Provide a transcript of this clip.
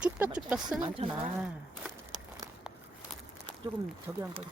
쭈뼛쭈뼛 쓰는구나. 조금 저기 한 거.